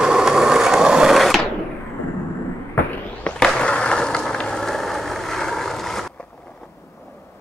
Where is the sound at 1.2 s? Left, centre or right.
Centre.